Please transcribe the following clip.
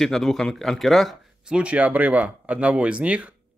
На двух анкерах. В случае обрыва одного из них,